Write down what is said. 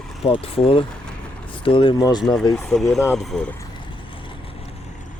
Potwór, z którym można wyjść sobie na dwór.